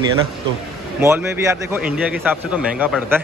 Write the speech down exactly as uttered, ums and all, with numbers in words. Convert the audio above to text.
नहीं है ना। तो मॉल में भी यार देखो इंडिया के हिसाब से तो महंगा पड़ता है।